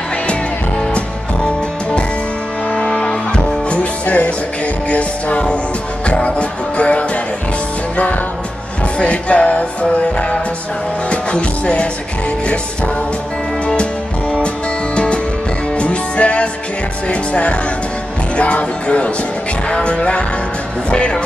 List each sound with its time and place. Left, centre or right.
0.9 s music: left
3.7 s music: left
8.9 s music: left
15.8 s music: left